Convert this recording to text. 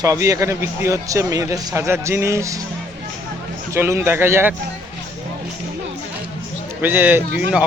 সবই এখানে বিক্রি হচ্ছে মেয়েদের সাজার জিনিস। চলুন দেখা যাক। ওই যে বিভিন্ন।